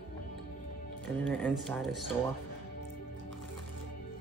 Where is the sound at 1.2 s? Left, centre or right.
Centre.